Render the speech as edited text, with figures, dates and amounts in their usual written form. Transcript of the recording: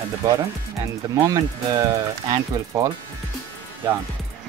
At the bottom, and the moment the ant will fall down.